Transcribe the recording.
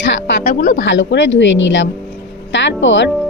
পাতাগুলো ভালো করে ধুয়ে নিলাম। তারপর।